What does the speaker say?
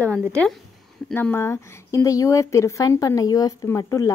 வந்துட்டு நம்ம இந்த யூஎஃப்பி ரிஃபைன் பண்ண யூஎஃப்பி மட்டும்.